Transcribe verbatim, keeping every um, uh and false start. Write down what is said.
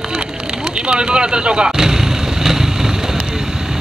今のいかがだったでしょうか。